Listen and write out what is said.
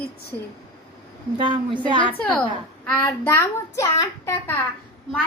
দিচ্ছে। দাম হইছে 8 দেখেছো? টাকা। আর দাম হচ্ছে 8 টাকা।